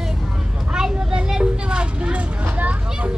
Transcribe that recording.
Einer der letzte war Glück, oder?